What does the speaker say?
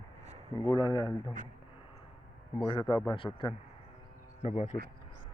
Yung gulang yan. Kumbaga sa tao, bansot yan. Nabansot.